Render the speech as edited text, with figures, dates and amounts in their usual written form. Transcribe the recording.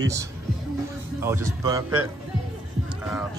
I'll just burp it.